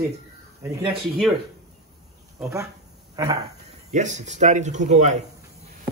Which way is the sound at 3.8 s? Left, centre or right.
Right.